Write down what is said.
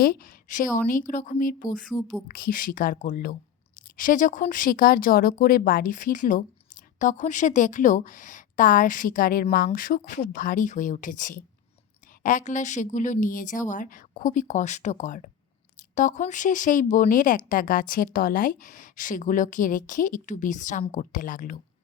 সে অনেক রকমের পশু পক্ষী শিকার করলো। সে যখন শিকার জড়ো করে বাড়ি ফিরল, তখন সে দেখল তার শিকারের মাংস খুব ভারী হয়ে উঠেছে। একলা সেগুলো নিয়ে যাওয়ার খুবই কষ্টকর। তখন সে সেই বনের একটা গাছের তলায় সেগুলোকে রেখে একটু বিশ্রাম করতে লাগলো।